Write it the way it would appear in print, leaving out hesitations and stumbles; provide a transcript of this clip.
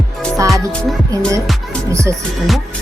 സാധിച്ചു എന്ന് വിശ്വസിക്കുന്നു.